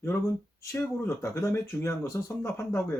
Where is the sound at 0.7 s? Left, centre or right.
Left.